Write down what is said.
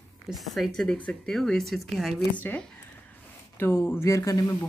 इस साइड से देख सकते हो, वेस्ट इसकी हाई वेस्ट है, तो वेयर करने में।